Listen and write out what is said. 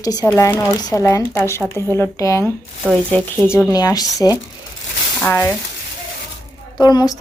Saline, ওর saline, তার সাথে হলো ট্যাং। তো এই যে খেজুর নিয়ে আসছে আর তরমুজ।